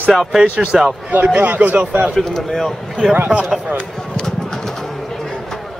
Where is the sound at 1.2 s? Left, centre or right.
Right.